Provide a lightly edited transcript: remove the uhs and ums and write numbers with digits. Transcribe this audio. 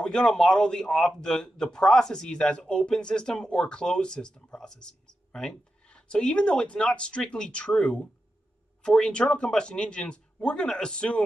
Are we going to model the processes as open system or closed system processes, right? So even though it's not strictly true, for internal combustion engines, we're going to assume